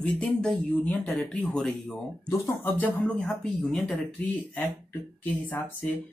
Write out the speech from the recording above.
With in the union territory हो रही हो। दोस्तों, अब जब हम लोग यहाँ पे union territory act के हिसाब से